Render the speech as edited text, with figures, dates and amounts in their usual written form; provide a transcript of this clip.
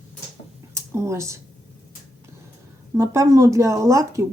Ось. Напевно, для оладків.